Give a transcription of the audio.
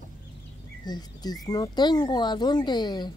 No tengo a dónde.